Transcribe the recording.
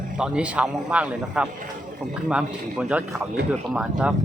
ตอนนี้เช้ามากๆเลยนะครับ ผมขึ้นมาถึงบนยอดเขานี้โดยประมาณสัก